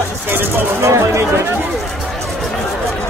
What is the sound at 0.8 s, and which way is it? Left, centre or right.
Speech, right.